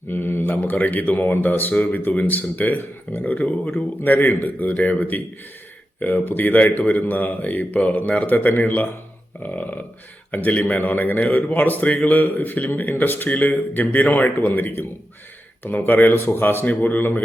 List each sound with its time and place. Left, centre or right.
0.1 s a man's voice: left